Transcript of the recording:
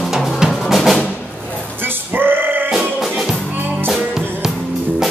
This world keeps on turning.